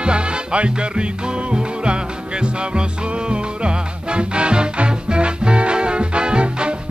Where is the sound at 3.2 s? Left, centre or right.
Right.